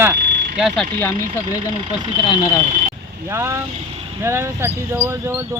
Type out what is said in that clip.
त्यासाठी आम्ही सगळेजण उपस्थित राहणार आहोत. या मेळाव्यासाठी जवळजवळ दोन.